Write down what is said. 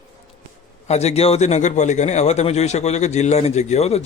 આ જગ્યાઓ હતી નગરપાલિકાની. હવે તમે જોઈ શકો છો કે જિલ્લાની જગ્યાઓ. તો.